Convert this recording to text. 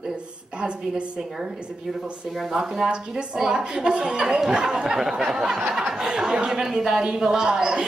has been a singer, is a beautiful singer. I'm not going to ask you to sing. Oh, I can sing. You're giving me that evil eye.